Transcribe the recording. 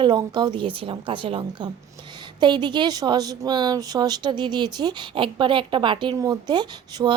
লঙ্কাও দিয়েছিলাম, কাঁচা লঙ্কা। তো এইদিকে সসটা দিয়ে দিয়েছি একবারে একটা বাটির মধ্যে।